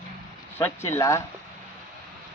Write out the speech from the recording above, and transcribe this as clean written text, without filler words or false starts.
ಸ್ವಚ್ಛ ಇಲ್ಲ.